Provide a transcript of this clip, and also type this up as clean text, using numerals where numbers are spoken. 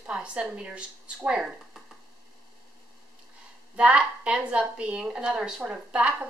pi centimeters squared. That ends up being another sort of back of